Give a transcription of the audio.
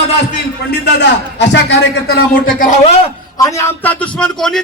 असतील, पंडित दादा, अशा कार्यकर्त्याला मोठं करावं आणि आमचा दुश्मन कोणी.